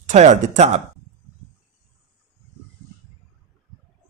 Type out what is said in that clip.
Tired التعب.